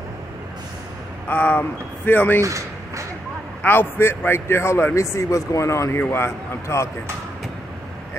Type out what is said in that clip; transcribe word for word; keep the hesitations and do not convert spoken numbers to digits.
Um, filming outfit right there. Hold on, let me see what's going on here while I'm talking.